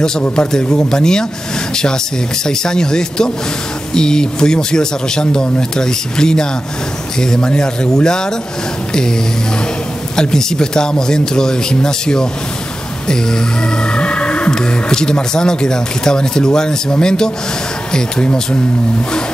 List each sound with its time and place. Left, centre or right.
0.5 s speech: centre
2.4 s speech: centre
10.1 s speech: centre
13.9 s speech: left